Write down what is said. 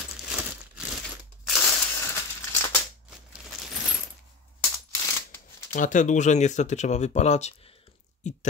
A te duże niestety trzeba wypalać i te.